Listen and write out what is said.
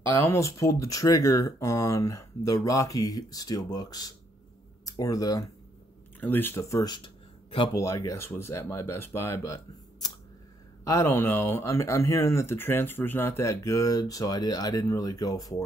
I almost pulled the trigger on the Rocky Steelbooks, or at least the first couple, I guess, was at my Best Buy, but I don't know. I'm hearing that the transfer's not that good, so I didn't really go for